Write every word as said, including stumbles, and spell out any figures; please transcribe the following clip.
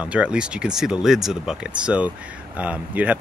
Or at least you can see the lids of the buckets. So um, you'd have